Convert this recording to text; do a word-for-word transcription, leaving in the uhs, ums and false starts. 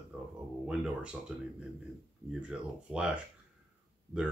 of, of a window or something, and, and, and gives you that little flash. They're